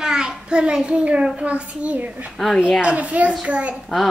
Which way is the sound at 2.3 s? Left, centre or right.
Centre.